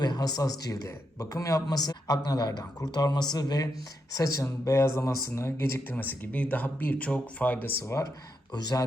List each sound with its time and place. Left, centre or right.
0.0 s speech: left
4.1 s speech: left
5.9 s speech: left
7.9 s speech: left
8.5 s speech: left